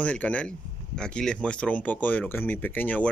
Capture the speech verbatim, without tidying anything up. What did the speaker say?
Del canal, aquí les muestro un poco de lo que es mi pequeña huerta.